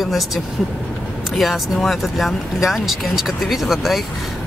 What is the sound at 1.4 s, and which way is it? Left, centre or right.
Speech, centre.